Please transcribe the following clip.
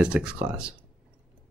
Statistics class.